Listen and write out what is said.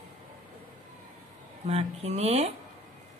માખીને.